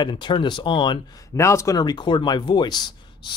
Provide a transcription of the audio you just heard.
And turn this on. Now it's going to record my voice.